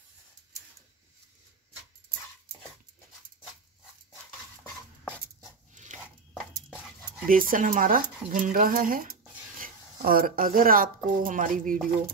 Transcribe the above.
बेसन हमारा भुन रहा है। और अगर आपको हमारी वीडियो